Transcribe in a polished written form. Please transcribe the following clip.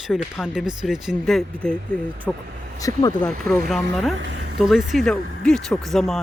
Şöyle pandemi sürecinde bir de çok çıkmadılar programlara. Dolayısıyla birçok zaman.